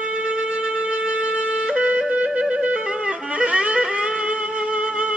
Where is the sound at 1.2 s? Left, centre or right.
Right.